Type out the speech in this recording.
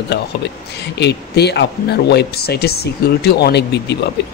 দেওয়া হবে। এতে আপনার ওয়েবসাইটের সিকিউরিটি অনেক বৃদ্ধি পাবে।